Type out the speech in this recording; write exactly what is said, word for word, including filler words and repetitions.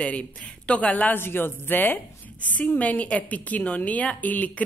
Το γαλάζιο δε σημαίνει επικοινωνία ειλικρινή.